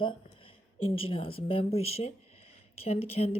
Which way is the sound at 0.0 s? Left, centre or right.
Left.